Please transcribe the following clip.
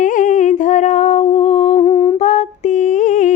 ધરાવું હું ભક્તિ.